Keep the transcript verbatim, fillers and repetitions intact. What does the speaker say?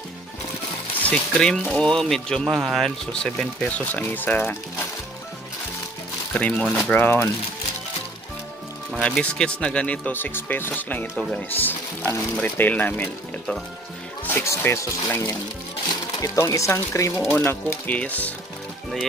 Si Cream O medyo mahal, so seven pesos ang isa. Cream O na brown. Mga biscuits na ganito, six pesos lang ito guys. Ang retail namin. Ito, six pesos lang yan. Itong isang Cream O na cookies, na